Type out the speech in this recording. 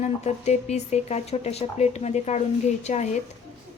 नंतर ते पीस एका छोट्याशा प्लेटमध्ये काढून घ्यायचे आहेत.